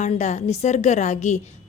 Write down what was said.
ನಿಸರ್ಗ ರಾಗಿ.